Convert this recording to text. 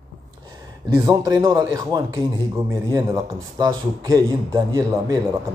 Les entraîneurs الاخوان، كاين هيغو ميريان رقم 16 وكاين دانيال لاميل رقم.